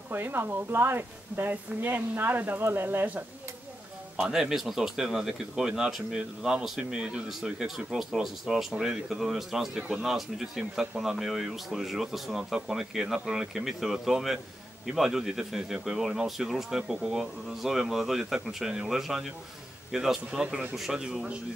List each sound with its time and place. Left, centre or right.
0.1 s speech: right
4.2 s speech: centre
20.2 s a man's voice: right
20.7 s speech: centre